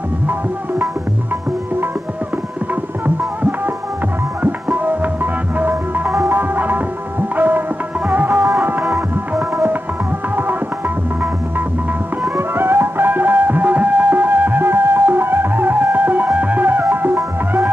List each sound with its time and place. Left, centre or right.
4.4 s music: right
12.4 s music: right